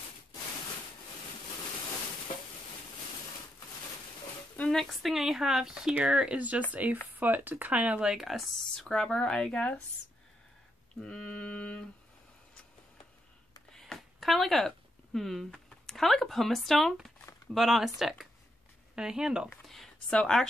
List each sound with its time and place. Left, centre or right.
4.6 s speech: centre
5.1 s speech: centre
6.7 s speech: right
8.0 s speech: centre
8.7 s speech: centre
11.0 s a woman's voice: centre
13.7 s a sound: centre
15.1 s speech: centre
19.6 s a sound: centre
20.1 s a woman's voice: centre